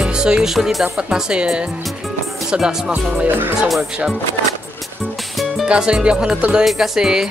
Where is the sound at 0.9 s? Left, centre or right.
Centre.